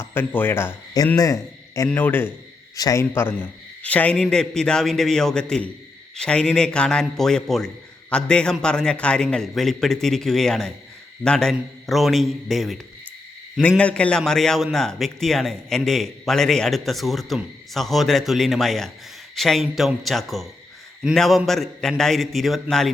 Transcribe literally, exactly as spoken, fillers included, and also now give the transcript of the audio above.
അപ്പൻ പോയടാ എന്ന് എന്നോട് ഷൈൻ പറഞ്ഞു. ഷൈനിന്റെ പിതാവിന്റെ വിയോഗത്തിൽ ഷൈനിനെ കാണാൻ പോയപ്പോൾ അദ്ദേഹം പറഞ്ഞ കാര്യങ്ങൾ വെളിപ്പെടുത്തിയിരിക്കുകയാണ് നടൻ റോണി ഡേവിഡ്. നിങ്ങൾക്കെല്ലാം അറിയാവുന്ന വ്യക്തിയാണ് എന്റെ വളരെ അടുത്ത സുഹൃത്തും സഹോദര തുല്യനുമായ ഷൈൻ ടോം ചാക്കോ. നവംബർ രണ്ടായിരത്തി ഇരുപത്തിനാലിന്.